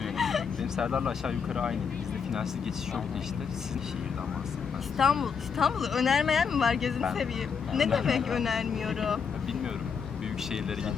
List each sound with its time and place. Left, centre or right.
0.2 s a sound: centre
0.8 s speech: centre
4.9 s speech: centre